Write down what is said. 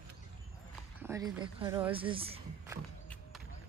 और ये देखो रोजेस।